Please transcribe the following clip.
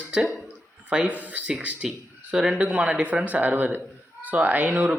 560. So ரெண்டுக்குமான difference 60. So 500.